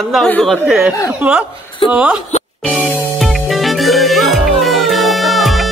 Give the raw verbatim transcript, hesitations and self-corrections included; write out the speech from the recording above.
안 나온 것 같아. 뭐? 어?